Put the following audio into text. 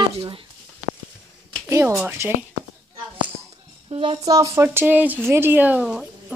That's all for today's video.